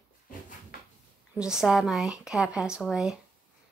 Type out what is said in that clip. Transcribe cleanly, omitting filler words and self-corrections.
I'm just sad my cat passed away.